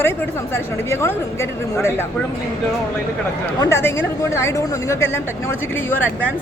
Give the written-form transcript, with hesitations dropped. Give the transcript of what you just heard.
കുറേ പേര് സംസാരിച്ചിട്ടുണ്ട്. We are gonna get remove എല്ലാം. ഇപ്പോഴും ലിങ്കുകൾ ഓൺലൈനിൽ കിടക്കുകയാണ്. ഉണ്ട്. അതെങ്ങനെ remove, I don't know. നിങ്ങൾക്കെല്ലാം technologically you are advance.